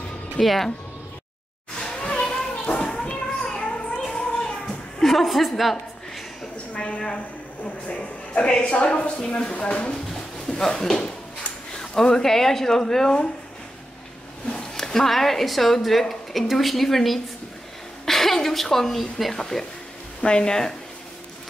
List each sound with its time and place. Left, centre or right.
0.4 s speech: centre
1.8 s children playing: left
5.0 s a woman's voice: centre
5.6 s a sound: centre
6.7 s a woman's voice: left
14.5 s speech: centre
19.3 s a woman's voice: centre